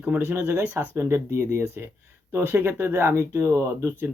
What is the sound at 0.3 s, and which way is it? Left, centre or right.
Speech, right.